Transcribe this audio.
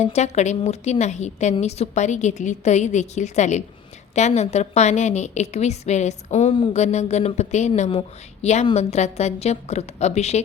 ज्यांच्याकडे मूर्ती नाही त्यांनी सुपारी घेतली तरी देखील चालेल. त्यानंतर पाण्याने 21 वेळेस ओम गण गणपते नमो या मंत्राचा जप करत अभिषेक.